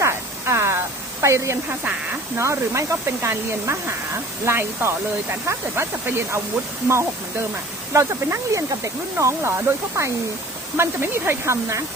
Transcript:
จะ ไปเรียนภาษาเนาะหรือไม่ก็เป็นการเรียนมหาลัยต่อเลย แต่ถ้าเกิดว่าจะไปเรียนอาวุธม.6 เหมือนเดิมอะเราจะไปนั่งเรียนกับเด็กรุ่นน้องเหรอ โดยทั่วไป มันจะไม่มีใครทำนะ